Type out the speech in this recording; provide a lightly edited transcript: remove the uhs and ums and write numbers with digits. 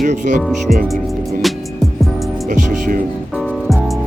Yoksa 60 vardır bu kapının. Başka şey yok.